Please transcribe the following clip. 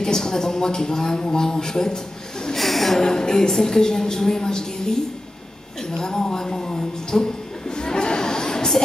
Qu'est-ce qu'on attend de moi qui est vraiment, vraiment chouette. Et celle que je viens de jouer, Moi je guéris, qui est vraiment, vraiment mytho.